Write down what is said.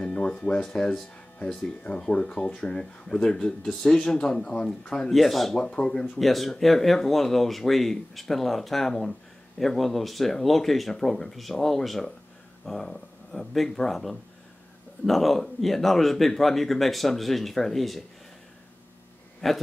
Northwest has the horticulture in it. Were there decisions on trying to decide what programs went there? Yes, every one of those, we spent a lot of time on every one of those. Location of programs was always a big problem. Not always a big problem. You could make some decisions fairly easy. At the